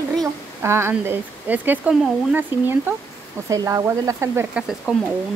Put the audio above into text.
Río. Ah, es que es como un nacimiento, o sea, el agua de las albercas es como un